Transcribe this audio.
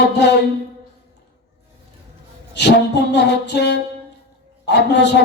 মধ্যেই সম্পূর্ণ হচ্ছে। আপনারা।